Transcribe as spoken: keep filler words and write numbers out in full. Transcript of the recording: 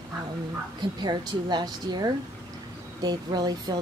Um, compared to last year, they've really filled.